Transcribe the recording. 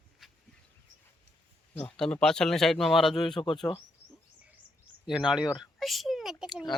જો, તમે પાછળની સાઈડમાં મારા જોઈ શકો છો એ નાળિયેર.